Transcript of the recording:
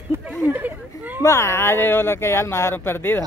Madre, lo que ya me dejaron perdida.